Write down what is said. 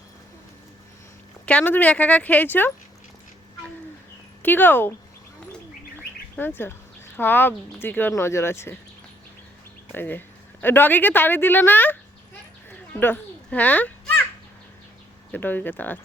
কেন তুমি একা একা খেয়েছো? কি গো? আচ্ছা, সব দিকে ওর নজর আছে। ওই যে ডগিকে তাড়িয়ে দিলে না? হ্যাঁ, ডগিকে তাড়াচ্ছে।